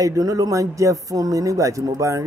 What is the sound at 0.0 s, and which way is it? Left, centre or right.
Speech, right.